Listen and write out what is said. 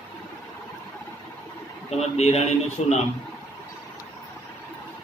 તમારી દેરાણીનું શું નામ?